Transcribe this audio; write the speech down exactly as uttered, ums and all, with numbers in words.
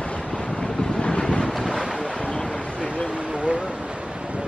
You can see him in the water.